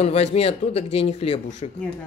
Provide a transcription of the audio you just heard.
Возьми оттуда, где не хлебушек. Нет.